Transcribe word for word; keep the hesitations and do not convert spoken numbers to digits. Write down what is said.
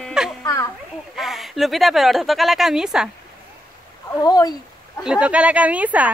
Lupita, pero ahora te toca la camisa. Uy. Le toca la camisa.